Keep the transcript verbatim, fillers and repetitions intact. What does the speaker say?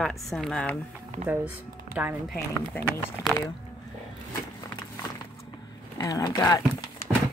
Got some um, those diamond painting thingies to do. And I've got